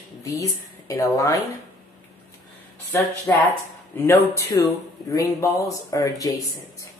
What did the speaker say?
These in a line such that no two green balls are adjacent.